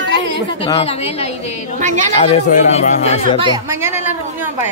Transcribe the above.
La vela y de mañana. Ah, de eso era, va, cierto. Vaya, mañana en la reunión, vaya.